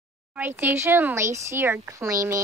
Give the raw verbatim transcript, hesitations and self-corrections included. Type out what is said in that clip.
Right, Daisha and Lacey are claiming.